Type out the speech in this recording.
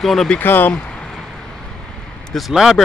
Going to become, this library.